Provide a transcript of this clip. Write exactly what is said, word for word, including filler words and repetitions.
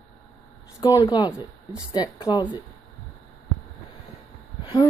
Just go in the closet. Just that closet.